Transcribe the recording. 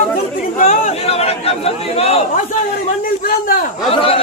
செலுத்துகின்றோம். பாசாங்கரை மண்ணில் பிறந்த.